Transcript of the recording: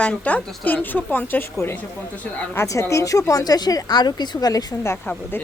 প্যান্টটা 350 করে। আচ্ছা, 350-এর আরও কিছু কালেকশন দেখাবো।